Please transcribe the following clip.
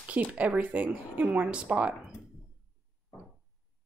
keep everything in one spot.